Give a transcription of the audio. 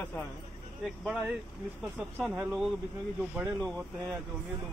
ऐसा है, एक बड़ा ही मिसपरसेप्शन है लोगों के बीच में कि जो बड़े लोग होते हैं या जो अमीर लोग।